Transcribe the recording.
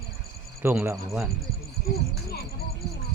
ลงแล้วเมื่อวาน